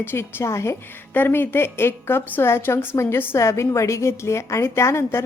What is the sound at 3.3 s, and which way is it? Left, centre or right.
A woman's voice, left.